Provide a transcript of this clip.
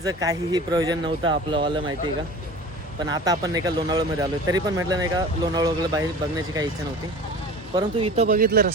काहीही प्रयोजन नव्हतं आपलं वालं, माहिती आहे का? पण आता आपण नाही का लोणावळ्यामध्ये आलो, तरी पण म्हटलं नाही का लोणावळा वगैरे बाहेर बघण्याची काही इच्छा नव्हती, परंतु इथं बघितलं.